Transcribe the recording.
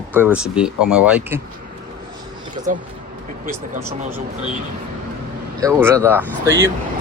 Купили собі омивайки. Ти казав підписникам, що ми вже в Україні. Уже да. Стоїмо.